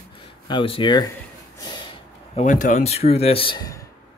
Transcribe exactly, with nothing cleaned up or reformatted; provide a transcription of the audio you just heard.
I was here. I went to unscrew this.